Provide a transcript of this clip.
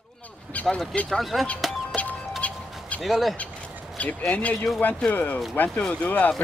Aquí hay chance, ¿eh? Dígale. If any of you want to do a